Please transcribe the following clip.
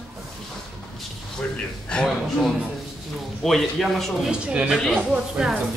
Блин. Ой, нашел одну. Ой, я нашел. Фиолетовый. Вот, да.